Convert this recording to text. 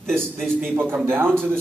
These people come down to the